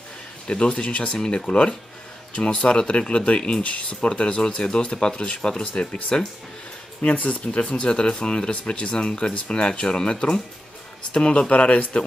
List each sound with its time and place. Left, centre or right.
0.5 s speech: left
3.3 s speech: left
3.6 s speech: left
4.1 s speech: left
4.6 s speech: left
7.0 s speech: left
7.9 s speech: left
11.5 s speech: left